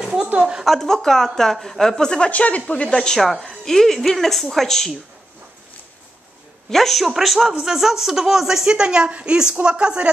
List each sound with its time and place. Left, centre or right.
0.0 s a sound: centre
0.7 s a woman's voice: centre; by 2.6 s left
2.9 s a woman's voice: centre
3.2 s speech: centre
6.7 s speech: centre; by 10.1 s right